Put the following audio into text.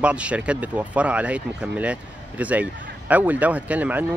بعض الشركات بتوفرها على هيئة مكملات غذائية. أول دواء هتكلم عنه.